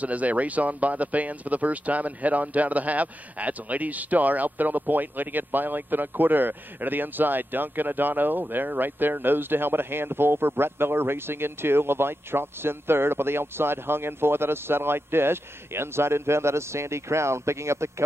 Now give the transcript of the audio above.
As they race on by the fans for the first time and head on down to the half. That's Lady Star out there on the point, leading it by a length and a quarter. And to the inside, Duncan Adano there, right there, nose to helmet, a handful for Brett Miller racing in two. Levite trots in third, up on the outside, hung in fourth at a satellite dish. Inside in fifth, that is Sandy Crown picking up the